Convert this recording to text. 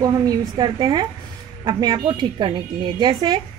को हम यूज़ करते हैं अपने आप को ठीक करने के लिए। जैसे।